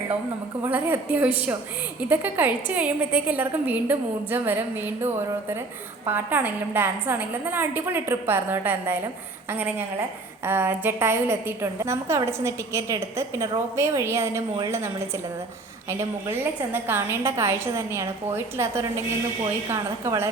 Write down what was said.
വെള്ളവും നമുക്ക് വളരെ അത്യാവശ്യം. ഇതൊക്കെ കഴിച്ച് കഴിയുമ്പോഴത്തേക്ക് എല്ലാവർക്കും വീണ്ടും ഊർജ്ജം വരും. വീണ്ടും ഓരോരുത്തർ പാട്ടാണെങ്കിലും ഡാൻസ് ആണെങ്കിലും നല്ല അടിപൊളി ട്രിപ്പായിരുന്നു കേട്ടോ. എന്തായാലും അങ്ങനെ ഞങ്ങൾ ജട്ടായുവിലെത്തിയിട്ടുണ്ട്. നമുക്ക് അവിടെ ചെന്ന് ടിക്കറ്റ് എടുത്ത് പിന്നെ റോപ്പ് വേ വഴി അതിന്റെ മുകളിൽ നമ്മൾ ചെല്ലുന്നത്. അതിന്റെ മുകളിൽ ചെന്ന് കാണേണ്ട കാഴ്ച തന്നെയാണ്. പോയിട്ടില്ലാത്തവരുണ്ടെങ്കിൽ ഒന്ന് പോയി കാണുന്നതൊക്കെ വളരെ.